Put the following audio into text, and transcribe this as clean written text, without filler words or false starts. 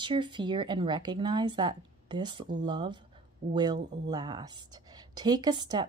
Your fear and recognize that this love will last. Take a step.